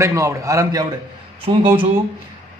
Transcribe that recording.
નો આવડે, આરામથી આવડે. શું કહું છું?